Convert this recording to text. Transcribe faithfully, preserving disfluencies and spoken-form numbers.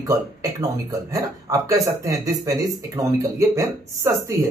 Economical है ना, आप कह सकते हैं this pen is economical, ये पेन सस्ती है।